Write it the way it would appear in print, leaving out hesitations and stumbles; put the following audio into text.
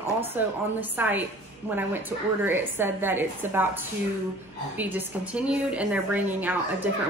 Also on the site, when I went to order, it said that it's about to be discontinued and they're bringing out a different